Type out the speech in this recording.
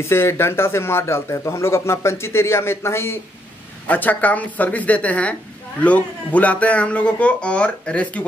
इसे डंडा से मार डालते हैं। तो हम लोग अपना पंचायत एरिया में इतना ही अच्छा काम सर्विस देते हैं, लोग बुलाते हैं हम लोगों को और रेस्क्यू।